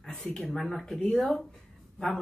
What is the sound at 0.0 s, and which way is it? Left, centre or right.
Speech, centre.